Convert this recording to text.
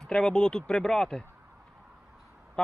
Треба було тут прибрати.